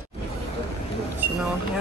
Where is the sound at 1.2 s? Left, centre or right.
Centre.